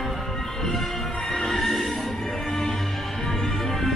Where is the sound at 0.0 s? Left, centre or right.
Centre.